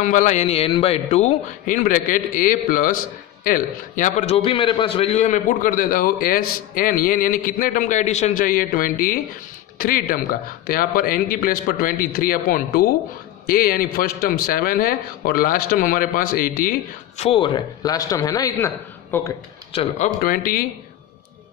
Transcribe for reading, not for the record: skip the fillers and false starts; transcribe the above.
वाला यानी n by 2 in bracket a plus l। यहाँ पर जो भी मेरे पास वैल्यू है मैं पुट कर देता हूँ। S N, N यानी कितने टर्म का एडिशन चाहिए, 23 टर्म का। तो यहाँ पर एन की प्लेस पर 23 अपॉन 2, ए यानी फर्स्ट टर्म 7 है और लास्ट टर्म हमारे पास 84 है, लास्ट टर्म है ना इतना। ओके चलो अब 20।